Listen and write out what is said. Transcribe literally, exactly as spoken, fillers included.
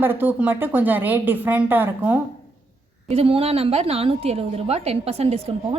Number தூக்கு மட்டும் கொஞ்சம் ரேட் டிஃப்ரெண்ட்டாக இருக்கும். இது மூணாம் நம்பர், நானூற்றி எழுபது ரூபா, ten percent discount போக.